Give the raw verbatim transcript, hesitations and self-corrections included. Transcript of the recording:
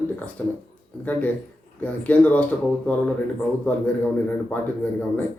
అంటే కష్టమే. ఎందుకంటే కేంద్ర రాష్ట్ర ప్రభుత్వాలలో రెండు ప్రభుత్వాలు వేరుగా ఉన్నాయి, రెండు పార్టీలు వేరుగా ఉన్నాయి.